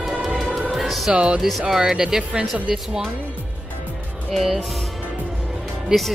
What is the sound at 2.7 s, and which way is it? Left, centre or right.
Speech, centre.